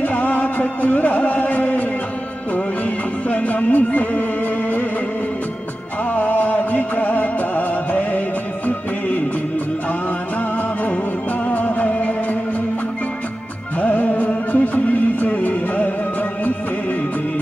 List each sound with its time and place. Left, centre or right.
0.0 s music: left
3.3 s music: left
6.1 s music: left
11.4 s music: left
13.7 s music: left